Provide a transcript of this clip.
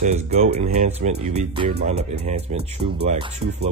Says Go Enhancement, Elite Beard Lineup Enhancement, True Black, TruFlow